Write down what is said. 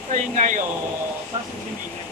这应该有30-40米。